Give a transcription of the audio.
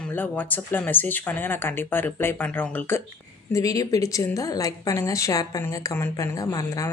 இல்லை வாட்ஸ்அப்பில் மெசேஜ் பண்ணுங்கள், நான் கண்டிப்பாக ரிப்ளை பண்ணுறேன் உங்களுக்கு. இந்த வீடியோ பிடிச்சிருந்தால் லைக் பண்ணுங்கள், ஷேர் பண்ணுங்கள், கமெண்ட் பண்ணுங்கள். மறந்துடாமல்.